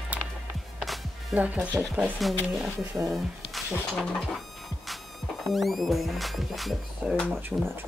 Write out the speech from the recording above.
Like I said, personally, I prefer this one all the way. It just looks so much more natural.